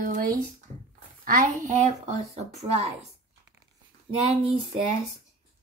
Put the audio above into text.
Louise. I have a surprise, Nanny says.